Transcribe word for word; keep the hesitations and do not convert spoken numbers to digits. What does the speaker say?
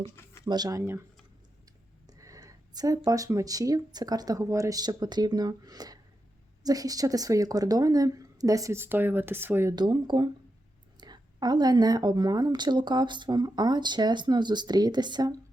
Бажання. Це паж мечів. Ця карта говорить, що потрібно захищати свої кордони, десь відстоювати свою думку, але не обманом чи лукавством, а чесно зустрітися.